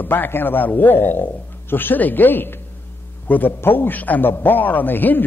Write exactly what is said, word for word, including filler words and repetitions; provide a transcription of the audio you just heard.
The back end of that wall. It's a city gate where the posts and the bar and the hinges.